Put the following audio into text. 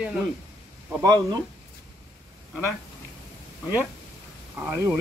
പപ്പാ തിന്നു. ആണേ, ഓക്കെ, അടിപൊളി.